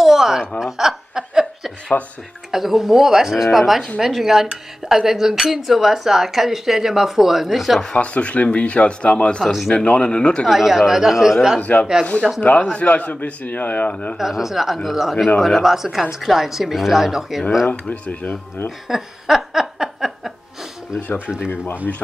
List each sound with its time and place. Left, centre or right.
0.0 s a sound: centre
0.6 s chuckle: centre
1.9 s a man's voice: left
2.5 s speech: centre
7.9 s speech: left
10.4 s speech: centre
11.6 s a man's voice: left
14.1 s speech: centre
17.6 s a man's voice: left
18.9 s a sound: centre